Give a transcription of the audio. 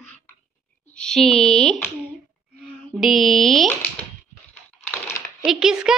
C D। ये किसका?